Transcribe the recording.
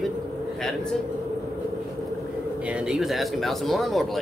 Pattinson, and he was asking about some lawnmower blades.